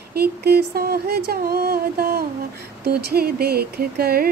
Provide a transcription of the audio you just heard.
एक साहजादा तुझे देख कर।